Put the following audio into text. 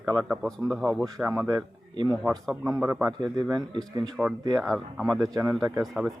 কালারটা পছন্দ হয় অবশ্যই আমাদের ইমো হোয়াটসঅ্যাপ নম্বরে পাঠিয়ে দিবেন স্ক্রিনশট দিয়ে। আর আমাদের চ্যানেলটাকে সাবস্ক্রাইব।